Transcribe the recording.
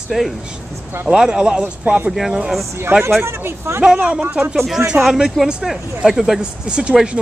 Staged. A lot of propaganda. Like, trying to be funny. No, I'm trying to make you understand. Like the situation.